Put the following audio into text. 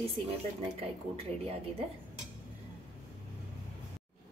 ಸೀಮೆ ಬದನೆಕಾಯಿ ಕೂಟ್ ರೆಡಿಯಾಗಿದೆ.